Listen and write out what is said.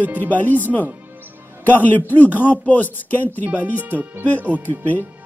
Le tribalisme, car le plus grand poste qu'un tribaliste peut occuper,